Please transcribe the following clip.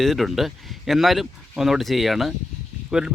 ചെയ്തിട്ടുണ്ട്. എന്നാലും ഒന്നുകൂടി ചെയ്യുകയാണ്.